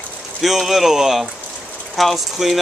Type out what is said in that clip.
Do a little house cleanup.